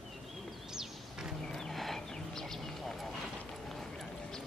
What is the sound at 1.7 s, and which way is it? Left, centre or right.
Chicken, centre.